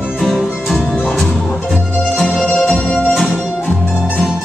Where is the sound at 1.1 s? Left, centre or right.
Centre.